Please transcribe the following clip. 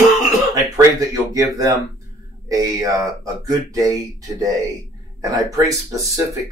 I pray that you'll give them a good day today. And I pray specifically.